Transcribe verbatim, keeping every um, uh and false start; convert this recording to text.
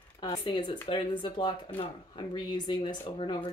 Uh, this thing is it's better than Ziploc. I'm not, I'm reusing this over and over.